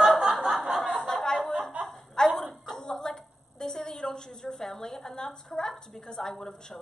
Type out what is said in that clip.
Right? Like, I would, like, they say that you don't choose your family, and that's correct, because I would have chosen.